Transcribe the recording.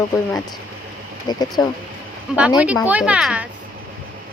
কই মাছ দেখেছো? অনেক মাছ বাবু, এটি কই ধরেছে। মাছ?